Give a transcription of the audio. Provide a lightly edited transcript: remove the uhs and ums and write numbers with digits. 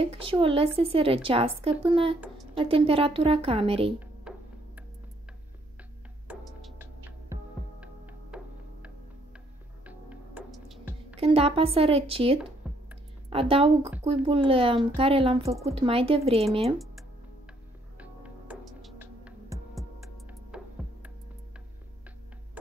Și o lăs să se răcească până la temperatura camerei. Când apa s-a răcit, adaug cuibul care l-am făcut mai devreme.